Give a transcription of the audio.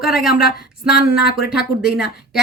আগে আমরা স্নান না করে ঠাকুর দিই না।